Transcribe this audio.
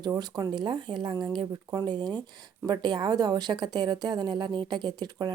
ಜೋಡಿಸ್ಕೊಂಡಿಲ್ಲ, ಎಲ್ಲ ಹಂಗಂಗೆ ಬಿಟ್ಕೊಂಡಿದ್ದೀನಿ. ಬಟ್ ಯಾವುದು ಅವಶ್ಯಕತೆ ಇರುತ್ತೆ ಅದನ್ನೆಲ್ಲ ನೀಟಾಗಿ ಎತ್ತಿಟ್ಕೊಳ್ಳೋಣ.